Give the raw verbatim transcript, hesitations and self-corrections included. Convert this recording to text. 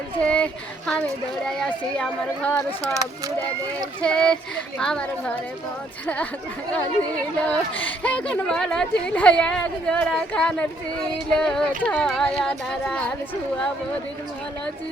গেছে। আমি দৌড়ে আসি, আমার ঘর সব পুড়ে গেছে। আমার ঘরে পাঁচ লাখ টাকা ছিল, এখন মালা ছিল, এক জোড়া কানের ছিল, ছয় আনার আর শুয়া বরির মালা ছিল।